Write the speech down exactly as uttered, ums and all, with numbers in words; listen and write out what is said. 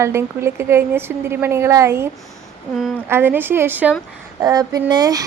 കുളിയൊക്കെ കഴിഞ്ഞ് സുന്ദരിമണികളായി. അതിന് ശേഷം പിന്നെ.